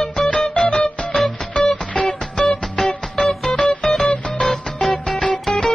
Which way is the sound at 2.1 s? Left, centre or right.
Centre.